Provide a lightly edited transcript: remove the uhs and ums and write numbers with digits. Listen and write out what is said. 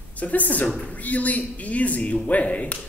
So this is a really easy way